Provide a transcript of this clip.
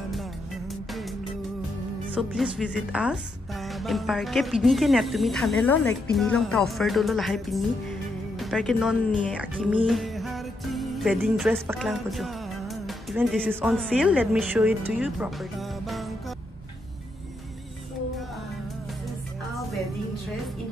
So please visit us. Anparke pini ke ne tumi thanelo, like pini along ta offer dolo lahai pini. Anparke non ne akimi wedding dress paklang po jo. Even this is on sale. Let me show it to you properly. So this is our wedding dress in